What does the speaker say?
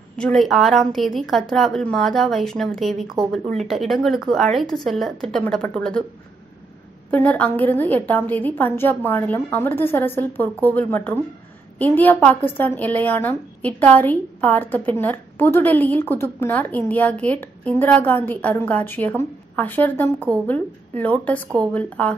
ஜூலை 6ஆம் தேதி கத்ராவில் மாதா வைஷ்ணவ தேவி கோவில் உள்ளிட்ட இடங்களுக்கு அழைத்து செல்ல திட்டமிடப்பட்டுள்ளது. பின்னர் அங்கிருந்து 8ஆம் தேதி பஞ்சாப் மாநிலம் அமிர்தசரஸில் பொற்கோவில் மற்றும் இந்தியா பாகிஸ்தான் எல்லையான இட்டாரி பார்த்த பின்னர் புதுடெல்லியில் குதுப் மினார், இந்தியா கேட், இந்திரா காந்தி அருங்காட்சியகம், அக்ஷர்தம் கோவில், லோட்டஸ் கோவில்.